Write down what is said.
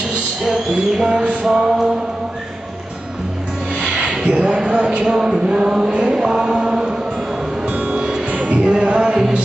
Step you might fall. You act like you're know it all. Yeah, I used.